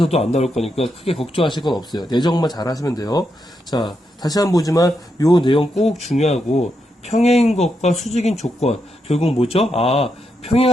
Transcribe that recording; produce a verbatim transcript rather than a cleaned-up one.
안 나올 거니까 크게 걱정하실 건 없어요. 내적만 잘 하시면 돼요. 자, 다시 한번 보지만 요 내용 꼭 중요하고 평행인 것과 수직인 조건 결국 뭐죠? 아, 평행.